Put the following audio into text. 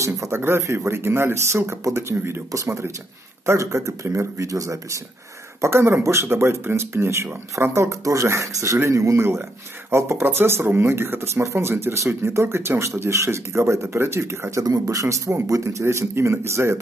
Фотографии в оригинале, ссылка под этим видео, посмотрите. Так же, как и пример видеозаписи. По камерам больше добавить в принципе нечего. Фронталка тоже, к сожалению, унылая. А вот по процессору многих этот смартфон заинтересует не только тем, что здесь 6 гигабайт оперативки, хотя, думаю, большинству он будет интересен именно из-за этого.